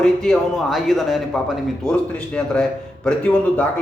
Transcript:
ರೀತಿ ಅವನು ಆಗಿದ್ದಾನೆ. ಪಾಪ ನಿಮಗೆ ತೋರಿಸ್ತೀನಿ ಸ್ನೇಹಿತರೆ, ಪ್ರತಿಯೊಂದು ದಾಖಲೆ.